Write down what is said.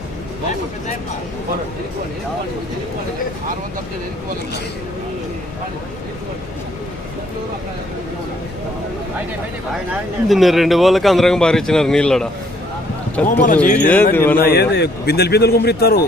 నిన్న రెండు వాళ్ళకి అందరంగా బారిచ్చినారు నీళ్ళడ. ఏంది బిందెలు బిందెలు కుమ్మరిస్తారు.